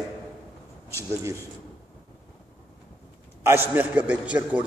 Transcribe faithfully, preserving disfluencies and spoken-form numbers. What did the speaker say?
չտվիր։ Այս մեղքը պետք չէր։